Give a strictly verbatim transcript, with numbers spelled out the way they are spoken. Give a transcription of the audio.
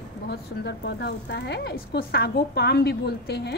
बहुत सुंदर पौधा होता है। इसको सागो पाम भी बोलते हैं।